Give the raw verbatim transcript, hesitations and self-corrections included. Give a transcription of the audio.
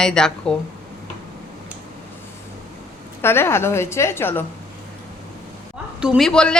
এই দেখো, তাহলে ভালো হয়েছে। চলো, তুমি বললে।